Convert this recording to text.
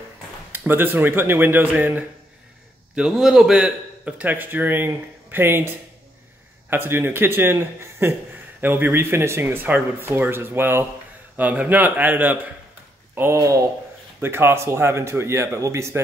But this one, we put new windows in, did a little bit of texturing, paint, have to do a new kitchen, and we'll be refinishing this hardwood floors as well. Have not added up all the costs we'll have into it yet, but we'll be